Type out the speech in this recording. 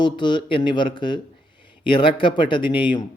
എന്നിവർക്ക് ഇറക്കപ്പെട്ടതിനെയും.